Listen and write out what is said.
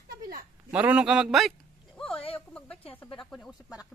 Kabila. Marunong ka magbike? Oo, ayaw ko magbike. Sinasabi ako ni Usip malaki.